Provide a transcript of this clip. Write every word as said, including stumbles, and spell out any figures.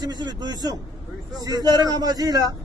Sesimizi bir duysun. Sizlerin amacıyla.